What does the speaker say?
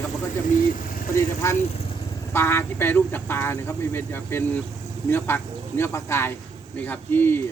ครับมันก็จะมีผลิตภัณฑ์ ปลาที่แปรรูปจากปลานะครับไม่ว่าจะเป็นเนื้อปลากายนะครับที่